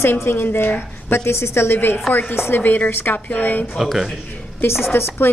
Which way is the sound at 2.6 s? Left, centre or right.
Left.